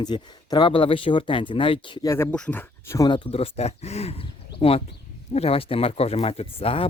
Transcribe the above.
Трава була вище гортензії. Навіть я забув, що вона тут росте. От. Ну, вже бачите, Марко вже має тут забор.